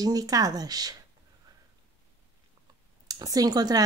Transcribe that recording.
Indicadas. Se encontrar